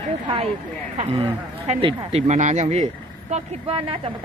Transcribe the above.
กู้ภัยค่ะแค่นี้ค่ะ ติดมานานยังพี่ ก็คิดว่าน่าจะ